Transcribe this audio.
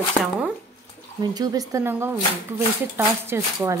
వచ్చాము. మేము చూపిస్తున్నాము, ఉప్పు వేసి టాస్ చేసుకోవాలి.